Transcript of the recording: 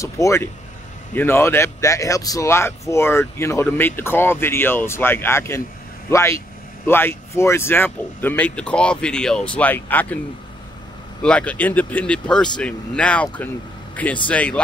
Support it. You know, that helps a lot for, you know, to make the call videos. Like I can, like for example, to make the call videos, like I can, like an independent person now can say,